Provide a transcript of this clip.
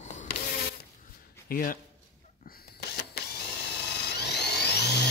Here.